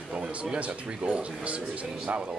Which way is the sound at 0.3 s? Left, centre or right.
Right.